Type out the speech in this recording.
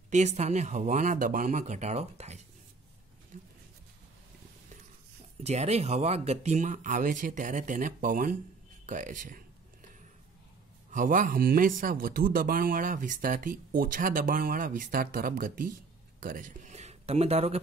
તે સ્થાને હવાના દબાણમાં ઘટાડો થાય છે. જ્યારે હવા ગતિમાં આવે છે ત્યારે તેને પવન કહે છે. હવા હંમેશા વધુ દબાણવાળા વિસ્તારથી ઓછા દબાણવાળા વિસ્તાર તરફ ગતિ કરે છે. તમે ધારો કે